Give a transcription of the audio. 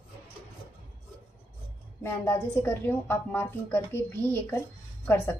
मैं अंदाजे से कर रही हूँ, आप मार्किंग करके भी ये कर सकते।